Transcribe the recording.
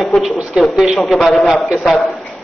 कुछ उसके उद्देश्यों के बारे में आपके साथ।